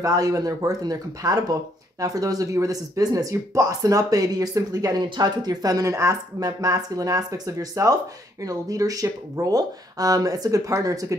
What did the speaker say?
Value and their worth, and they're compatible. Now, for those of you where this is business, you're bossing up, baby. You're simply getting in touch with your feminine, masculine aspects of yourself. You're in a leadership role. It's a good partner. It's a good